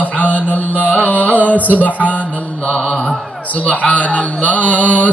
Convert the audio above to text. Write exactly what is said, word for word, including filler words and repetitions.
সুবহানাল্লাহ, সুবহানাল্লাহ, সুবহানাল্লাহ।